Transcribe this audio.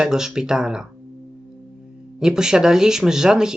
Szpitala. Nie posiadaliśmy żadnych